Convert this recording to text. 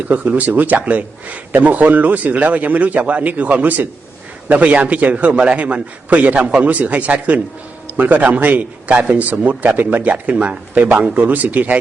ก็คือรู้สึกรู้จักเลย แต่บางคนรู้สึกแล้วก็ยังไม่รู้จักว่าอันนี้คือความรู้สึก แล้วพยายามที่จะเพิ่มอะไรให้มันเพื่อจะทำความรู้สึกให้ชัดขึ้น มันก็ทำให้กลายเป็นสมมุติกลายเป็นบัญญัติขึ้นมา ไปบังตัวรู้สึกที่แท้